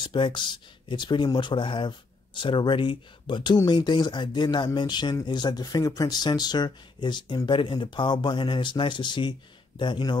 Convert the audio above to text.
Specs, it's pretty much what I have said already, but two main things I did not mention is that the fingerprint sensor is embedded in the power button, and it's nice to see that, you know,